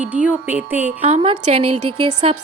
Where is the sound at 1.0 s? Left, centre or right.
Right.